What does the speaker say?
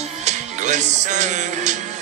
Glisten.